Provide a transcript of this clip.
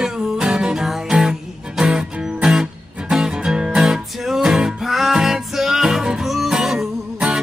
Tonight, 2 pints of booze.